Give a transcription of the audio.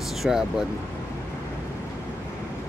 Subscribe button.